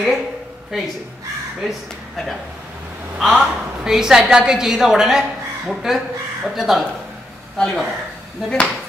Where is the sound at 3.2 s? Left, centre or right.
Centre.